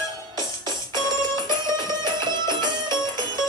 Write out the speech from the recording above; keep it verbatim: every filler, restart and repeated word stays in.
(no speech)